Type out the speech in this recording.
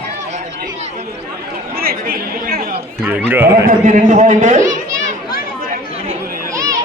எங்க? 2 பாயிண்ட்.